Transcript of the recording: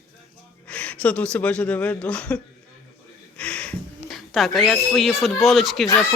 Що тут все майже не видно. Так, а я свої футболочки вже.